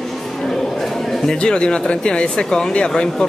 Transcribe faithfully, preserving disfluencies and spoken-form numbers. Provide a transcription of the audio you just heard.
Nel giro di una trentina di secondi avrò importato.